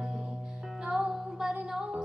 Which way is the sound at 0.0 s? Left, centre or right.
Right.